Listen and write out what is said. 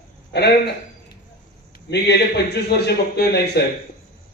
कारण मी गेले 25 वर्ष बघतोय नाईक साहेब.